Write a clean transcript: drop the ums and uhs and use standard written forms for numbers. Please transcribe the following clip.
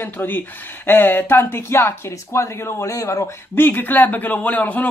Centro di tante chiacchiere, squadre che lo volevano, big club che lo volevano. Sono